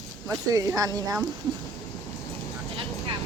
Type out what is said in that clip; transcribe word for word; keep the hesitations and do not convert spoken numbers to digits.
มาซื้ออยู่ร้านนี้น้ำ แล้วลูกค้า